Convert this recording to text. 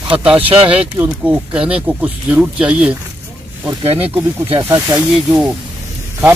हताशा है कि उनको कहने को कुछ जरूर चाहिए और कहने को भी कुछ ऐसा चाहिए जो।